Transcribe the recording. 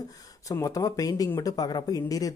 So மொத்தமாக painting மட்டும் பார்க்குறப்ப இன்டீரியர்.